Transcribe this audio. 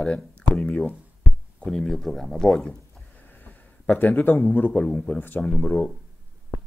Con il mio programma. Voglio, partendo da un numero qualunque, noi facciamo un numero.